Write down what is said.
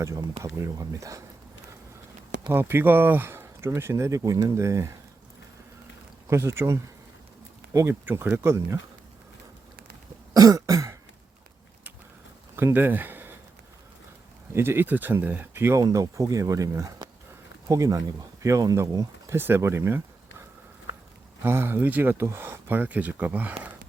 가지고 한번 가보려고 합니다. 아, 비가 조금씩 내리고 있는데 그래서 좀 오기 좀 그랬거든요. 근데 이제 이틀 차인데 비가 온다고 포기해버리면, 포기는 아니고 비가 온다고 패스해버리면 아, 의지가 또 박약해질까봐.